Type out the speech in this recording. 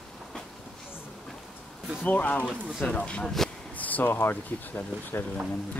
4 hours to set up, man. It's so hard to keep scheduling in.